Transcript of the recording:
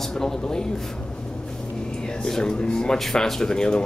Hospital, I believe. Yes. These are much faster than the other ones.